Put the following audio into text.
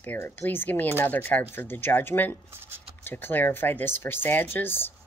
Spirit, please give me another card for the Judgment to clarify this for Sages.